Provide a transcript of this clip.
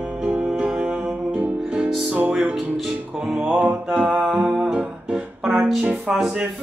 Sou eu quem te incomoda pra te fazer.